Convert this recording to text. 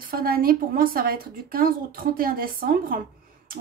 Fin d'année, pour moi, ça va être du 15 au 31 décembre.